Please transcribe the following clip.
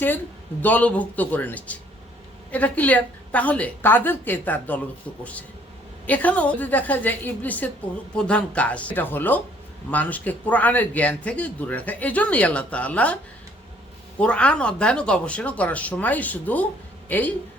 দলভুক্ত করে নিচ্ছে। এটা ক্লিয়ার? তাহলে কাদেরকে তার দলভুক্ত করছে? এখানেও যদি দেখা যায় ইবলিসের প্রধান কাজ এটা হলো মানুষকে কোরআনের জ্ঞান থেকে দূরে রাখা। এই জন্যই আল্লাহ তাআলা কোরআন অধ্যয়ন গবেষণা করার সময় শুধু এই